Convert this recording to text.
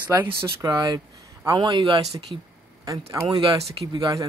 Like and subscribe. I want you guys to keep you guys.